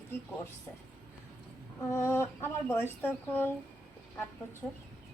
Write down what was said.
কি করছে। আমার বয়স তখন 8 বছর।